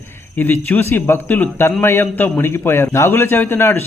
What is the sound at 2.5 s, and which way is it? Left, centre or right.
Speech, left.